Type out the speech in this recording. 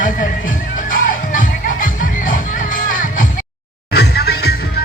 Nagarthi.